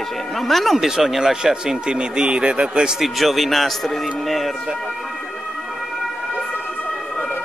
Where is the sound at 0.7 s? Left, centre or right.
Centre.